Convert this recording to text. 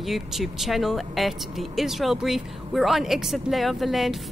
YouTube channel at the Israel Brief. We're on Exit Lay of the Land.